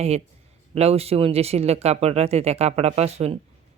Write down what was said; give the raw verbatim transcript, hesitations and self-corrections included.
आहेत. ब्लाऊज शिवून जे शिल्लक कापड राहते त्या कापडापासून.